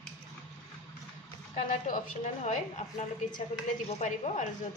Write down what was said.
কালাৰটো অপশ্যনেল হয়, আপোনালোকে ইচ্ছা কৰিলে দিব পাৰিব আৰু যদি।